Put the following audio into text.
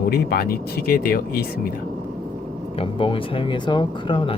많이 튀게 되어 있습니다. 면봉을 사용해서 크라운.